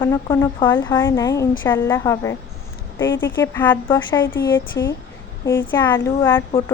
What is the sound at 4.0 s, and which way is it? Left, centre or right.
A woman's voice, centre.